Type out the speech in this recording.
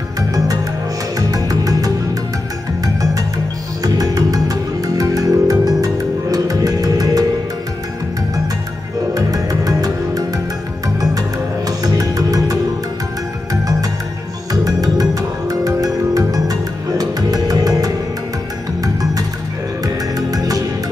(no speech)